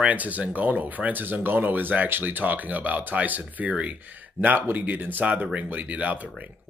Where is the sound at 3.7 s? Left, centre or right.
Right.